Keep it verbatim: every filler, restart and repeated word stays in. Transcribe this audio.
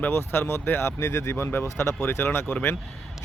ব্যবস্থার মধ্যে আপনি যে জীবন ব্যবস্থাটা পরিচালনা করবেন।